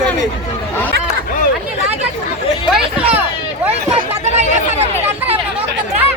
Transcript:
అన్ని లాగేసి వయసులో పెద్దలైనా సరే మీరందరూ ఏమైనా నోకుతున్నారా?